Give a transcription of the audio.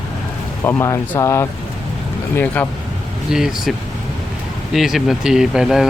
ประมาณสัก เนี่ยครับ20 นาทีไปได้